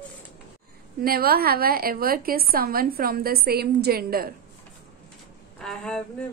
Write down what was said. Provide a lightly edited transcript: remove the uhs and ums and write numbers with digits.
Never have I ever kissed someone from the same gender. I have never.